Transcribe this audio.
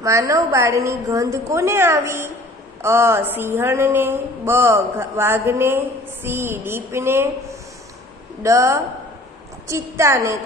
માનવ બાળની ગંધ કોને આવી? અ સિંહણને, બ વાઘને, સી દીપને, ડ ચિત્તાને.